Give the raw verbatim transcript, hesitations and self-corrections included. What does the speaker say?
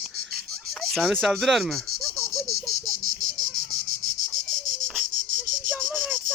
Seni sevdiler mi?